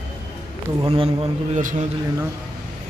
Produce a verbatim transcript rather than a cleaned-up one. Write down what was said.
ପ୍ରଭୁ ହନୁମାନ ଭଗବାନଙ୍କୁ ବି ଦର୍ଶନ ଦେଲି।